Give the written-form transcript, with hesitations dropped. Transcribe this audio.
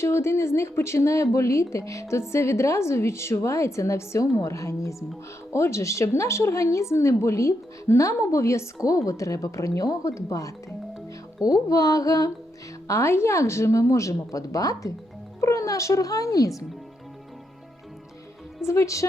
Один із них починає боліти, то це відразу відчувається на всьому організму. Отже, щоб наш організм не болів, нам обов'язково треба про нього дбати. Увага! А як же ми можемо подбати про наш організм? Звичайно,